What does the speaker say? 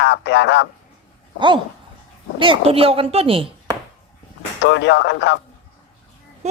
58ครับ เอ้าเลขตัวเดียวกันตัวนี่ ตัวเดียวกันครับ